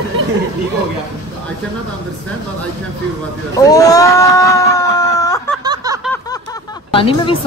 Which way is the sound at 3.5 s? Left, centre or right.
Centre.